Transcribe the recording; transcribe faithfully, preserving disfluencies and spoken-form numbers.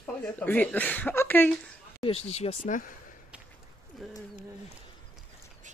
Okej. Wiesz dziś wiosnę?